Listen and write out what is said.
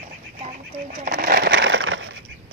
Kita tuh jadi.